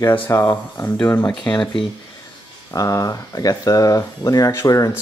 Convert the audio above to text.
Guys, how I'm doing my canopy. I got the linear actuator.